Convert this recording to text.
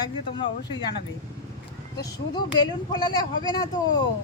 লাগছে তোমরা অবশ্যই জানাবে। তো শুধু বেলুন ফোলালে হবে না তো।